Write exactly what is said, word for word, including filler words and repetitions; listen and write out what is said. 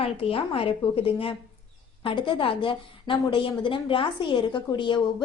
வாழ்க்கையா மாறப்போகுதுங்க. அடுத்ததாக நம்முடைய மிதுனம் ராசியில் இருக்கக்கூடிய ஒவ்வொரு